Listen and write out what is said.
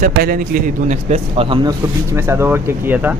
इससे पहले निकली थी दून एक्सप्रेस और हमने उसको बीच में शायद ओवरटेक किया था।